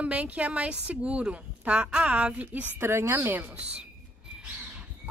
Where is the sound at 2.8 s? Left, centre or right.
Right.